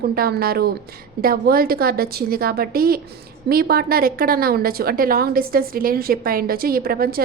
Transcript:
అనుకుంటా ఉన్నారు. The world card వచ్చింది కాబట్టి మీ పార్ట్నర్ ఎక్కడన్నా ఉండొచ్చు, అంటే long distance relationship అయి ఉండొచ్చు. ఈ ప్రపంచ.